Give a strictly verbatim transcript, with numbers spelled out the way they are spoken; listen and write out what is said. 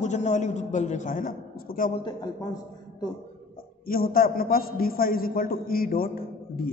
गुजरने वाली विद्युत बल रेखा है ना, उसको क्या बोलते हैं, अल्पांश। तो ये होता है अपने पास d phi is equal to E dot D.